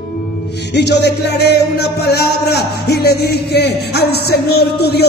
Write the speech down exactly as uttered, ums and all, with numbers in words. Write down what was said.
Y yo declaré una palabra y le dije al Señor tu Dios.